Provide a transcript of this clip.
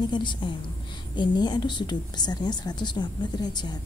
Ini garis M. Ini adu sudut besarnya 150 derajat.